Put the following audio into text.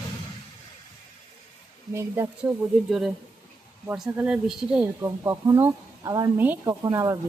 মেঘ ডাকছেও প্রচুর জোরে। বর্ষাকালের বৃষ্টিটা এরকম, কখনো আবার মেঘ, কখনো আবার।